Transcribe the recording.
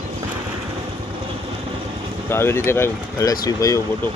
તો આવી રીતે કાંઈ ખલાસી ભાઈઓ બોટો.